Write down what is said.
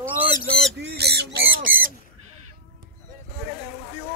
Oh, Lodi, galing mo.